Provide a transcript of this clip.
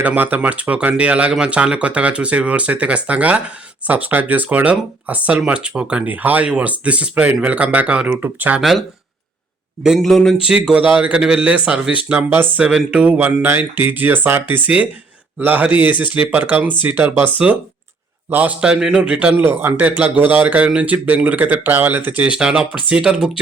మాత్రం మర్చిపోకండి. అలాగే మన ఛానల్ కొత్తగా చూసే వ్యూవర్స్ అయితే ఖచ్చితంగా సబ్స్క్రైబ్ చేసుకోవడం అస్సలు మర్చిపోకండి. Hi viewers, this is Praveen, welcome back our YouTube channel. Bengaluru నుంచి గోదావరిఖని వెళ్ళే service number 7219 TGSRTC Lahari AC sleeper cum seater bus. Last time నేను రిటర్న్లో అంటే ఇట్లా గోదావరిఖని నుంచి బెంగళూరుకి అయితే ట్రావెల్ అయితే చేసినాను. అప్పుడు సీటర్ బుక్.